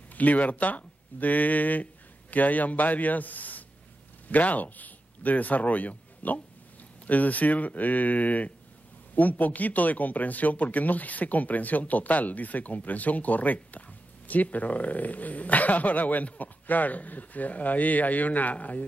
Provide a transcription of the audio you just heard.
Libertad de que hayan varios grados de desarrollo, ¿no? Es decir, un poquito de comprensión, porque no dice comprensión total, dice comprensión correcta. Sí, pero... Ahora, bueno. Claro, ahí hay una...